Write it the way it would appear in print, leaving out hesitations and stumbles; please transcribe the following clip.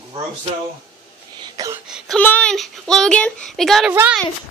Grosso. Come on, Logan. We gotta run.